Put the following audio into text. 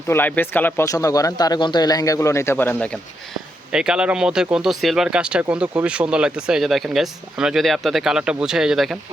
একটু light base colour পছন্দ করেন তারা কিন্তু এই লেহেঙ্গাগুলো নিতে পারেন। দেখেন এই কালারের মধ্যে কিন্তু সিলভার কাজটা কিন্তু খুবই সুন্দর লাগতেছে। এই যে দেখেন গাইস, আমরা যদি আপনাদের কালারটা বুঝাই, এই যে দেখেন।